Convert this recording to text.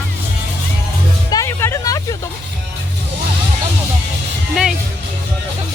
Ben yukarıda ne yapıyordum? Ne?